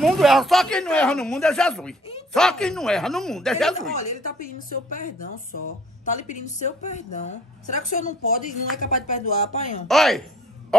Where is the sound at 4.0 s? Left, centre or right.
Left.